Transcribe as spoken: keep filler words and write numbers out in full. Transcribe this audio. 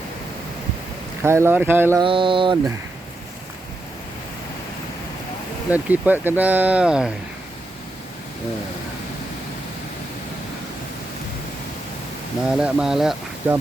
คลายร้อนคลายร้อน เล่นคีเปอร์กันได้ เออ มาแล้วมาแล้วจอม